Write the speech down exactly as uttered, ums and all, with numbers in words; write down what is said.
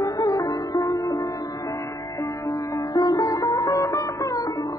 (no speech)